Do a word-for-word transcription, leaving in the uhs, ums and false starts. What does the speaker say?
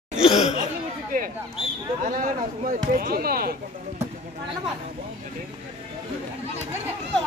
அதனால நான் சும்மா பேச்சு.